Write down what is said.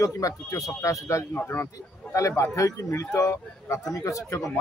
କିମ୍ବା ତୃତୀୟ ସପ୍ତାହ ସୁଦ୍ଧା ଯଦି ନ ଜଣାନ୍ତି, ତାହେଲେ ବାଧ୍ୟ ହୋଇକି ମିଳିତ ପ୍ରାଥମିକ ଶିକ୍ଷକ।